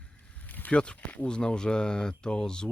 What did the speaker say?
Piotr uznał, że to zły.